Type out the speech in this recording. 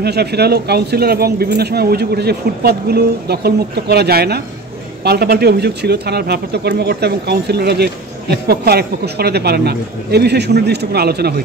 সাহেব, সেটা হলো কাউন্সিলর এবং বিভিন্ন সময় অভিযোগ উঠেছে ফুটপাতগুলো দখলমুক্ত করা যায় না, পাল্টাপাল্টি অভিযোগ ছিল থানার ভারপ্রাপ্ত কর্মকর্তা এবং কাউন্সিলররা যে এক পক্ষ আরেক পক্ষ সরাতে পারেন না, এ বিষয়ে সুনির্দিষ্ট কোনো আলোচনা হয়েছে?